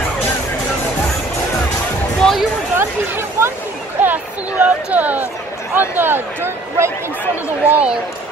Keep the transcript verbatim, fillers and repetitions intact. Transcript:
While you were gone, he hit one. He uh, flew out uh, on the dirt right in front of the wall.